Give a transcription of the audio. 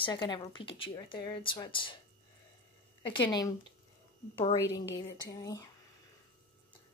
Second ever Pikachu right there. It's what a kid named Braden gave it to me.